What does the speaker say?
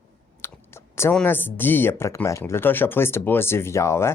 Це у нас дієприкметник. Для того, щоб листя було зів'яле.